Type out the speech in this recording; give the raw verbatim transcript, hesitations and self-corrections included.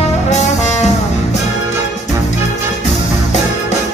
(no speech)